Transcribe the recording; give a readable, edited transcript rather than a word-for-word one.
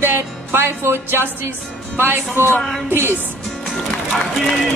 Fight for justice, fight for peace.